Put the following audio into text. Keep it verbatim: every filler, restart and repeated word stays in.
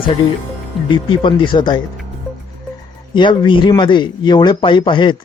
साठी डीपी पण दिसत आहेत. या विहिरीमध्ये एवढे पाईप आहेत.